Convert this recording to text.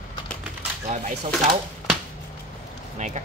Rồi 766 này cắt.